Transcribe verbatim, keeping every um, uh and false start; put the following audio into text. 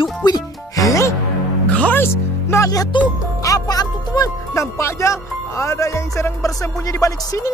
Wih, heh, guys, nah lihat tuh, apaan tuh teman? Nampaknya ada yang sedang bersembunyi di balik sini.